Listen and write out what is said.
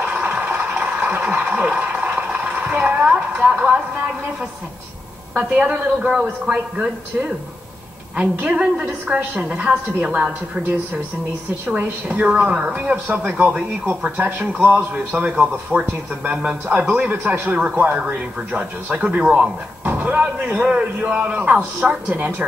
Sarah, that was magnificent. But the other little girl was quite good, too. And given the discretion that has to be allowed to producers in these situations. Your Honor, we have something called the Equal Protection Clause. We have something called the 14th Amendment. I believe it's actually required reading for judges. I could be wrong there. Could I be heard, Your Honor? Al Sharpton enters.